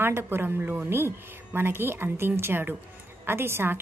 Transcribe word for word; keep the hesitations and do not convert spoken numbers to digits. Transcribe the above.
బ్రహ్మాండపురంలోని మనకి అందించాడు. అది సాక్ష.